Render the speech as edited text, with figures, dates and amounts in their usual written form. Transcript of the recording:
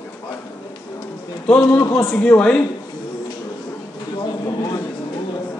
Todo mundo conseguiu aí?